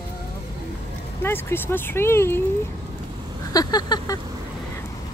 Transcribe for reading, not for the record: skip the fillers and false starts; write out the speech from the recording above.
Nice Christmas tree.